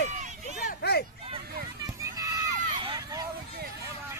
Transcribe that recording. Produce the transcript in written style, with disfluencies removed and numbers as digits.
Hei.